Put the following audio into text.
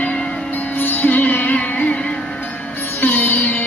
(no speech)